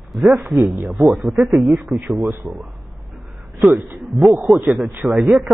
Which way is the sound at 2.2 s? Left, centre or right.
Right.